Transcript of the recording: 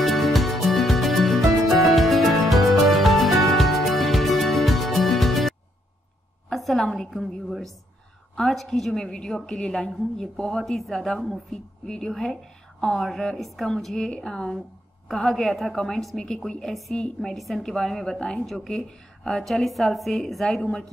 अस्सलाम वालेकुम व्यूअर्स, आज की जो मैं वीडियो आपके लिए लाई हूँ ये बहुत ही ज़्यादा मुफीद वीडियो है और इसका मुझे कहा गया था कमेंट्स में कि कोई ऐसी मेडिसिन के बारे में बताएं जो कि 40 साल से ज़ायद उम्र की।